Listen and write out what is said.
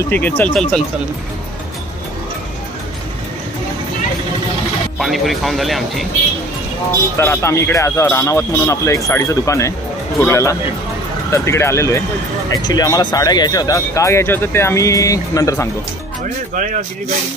ठीक आहे, चल चल चल चल. पाणीपुरी खाऊन झाली आमची. तर आता आम्ही इकडे आज राणावत म्हणून आपलं एक साडीचं दुकान आहे कुर्ल्याला, तर तिकडे आलेलो आहे. ॲक्च्युली आम्हाला साड्या घ्यायच्या होत्या, का घ्यायच्या होत्या ते आम्ही नंतर सांगतो.